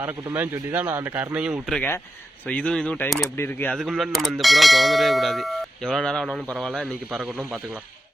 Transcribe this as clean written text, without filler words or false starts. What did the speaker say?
பறக்கட்டுமேன்னு சொல்லி தான் நான் அந்த கருணையும் விட்டுருக்கேன். ஸோ இதுவும் டைம் எப்படி இருக்குது, அதுக்கு முன்னாடி நம்ம இந்த புறா திறந்துடவே கூடாது. எவ்வளோ நேரம் ஆனாலும் பரவாயில்ல, இன்றைக்கி பறக்கட்டும், பார்த்துக்கலாம்.